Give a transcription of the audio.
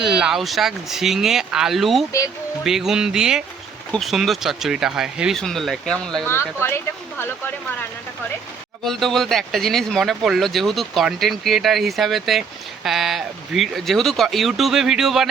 লাউ শাক, ঝিঙে, আলু, বেগুন দিয়ে খুব সুন্দর চচ্চড়িটা হয়, হেভি সুন্দর লাগে। কেমন লাগে? মা করে, এটা খুব ভালো করে, মা রান্নাটা করে। বলতে বলতে একটা জিনিস মনে পড়লো, যেহেতু কন্টেন্ট ক্রিয়েটার হিসাবেতে যেহেতু ইউটিউবে ভিডিও বানাই।